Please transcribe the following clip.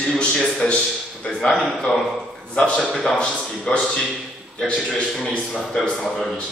Jeśli już jesteś tutaj z nami, no to zawsze pytam wszystkich gości, jak się czujesz w tym miejscu na fotelu stomatologicznym.